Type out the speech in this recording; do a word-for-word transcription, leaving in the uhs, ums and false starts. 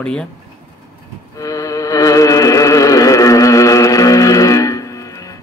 है।